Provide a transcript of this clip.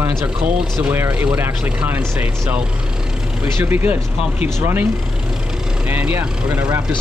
Lines are cold to where it would actually condensate, so we should be good. This pump keeps running, and yeah, we're gonna wrap this.